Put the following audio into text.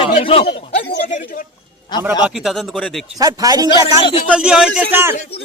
আমরা বাকি তদন্ত করে দেখছি। স্যার, ফায়ারিংটা কার পিস্তল দিয়ে হয়েছে স্যার?